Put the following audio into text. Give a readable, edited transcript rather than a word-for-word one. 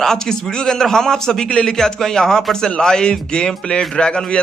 आज की इस वीडियो के अंदर हम आप सभी के लिए लेके आ चुके हैं यहाँ पर से live game play dragon.